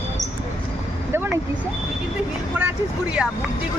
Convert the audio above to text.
দেবো নাকি? তুই কিন্তু হিল পরে আছিস গুড়িয়া, বুদ্ধি।